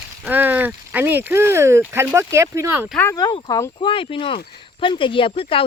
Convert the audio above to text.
อันนี้คือคันบ่เก็บพี่น้องทางลงของควายพี่น้อง เพิ่นก็เหยียบคือเก่า